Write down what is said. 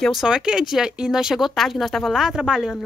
Porque o sol é quente e nós chegou tarde, que nós tava lá trabalhando.